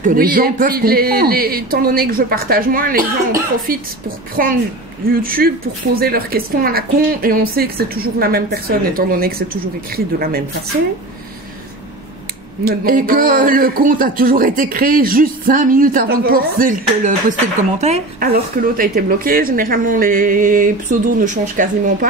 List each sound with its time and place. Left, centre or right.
0.0 s speech: right
5.1 s speech: right
12.6 s speech: right